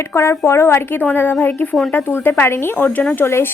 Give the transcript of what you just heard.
করার পরেও আর কি তোমার দাদাভাই কি ফোনটা তুলতে পারিনি, ওর জন্য চলে।